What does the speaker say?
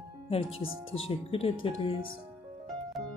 Herkese teşekkür ederiz.